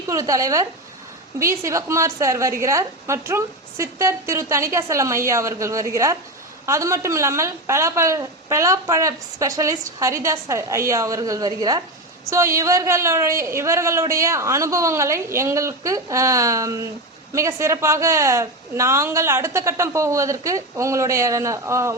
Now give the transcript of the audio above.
குழு தலைவர் we Sivakumar sir வருகிறார் மற்றும் சித்தர் திரு தணிகாசலம் ஐயா அவர்கள் வருகிறார். அது மட்டும் இல்லாமல் பலாப்பழ ஸ்பெஷலிஸ்ட் ஹரிதாஸ் ஐயா அவர்கள் வருகிறார். ஸோ இவர்களுடைய அனுபவங்களை எங்களுக்கு மிக சிறப்பாக நாங்கள் அடுத்த கட்டம் போகுவதற்கு உங்களுடைய